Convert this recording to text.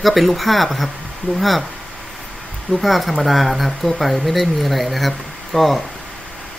ก็เป็นรูปภาพอะครับ รูปภาพธรรมดานะครับ ทั่วไปไม่ได้มีอะไรนะครับ ก็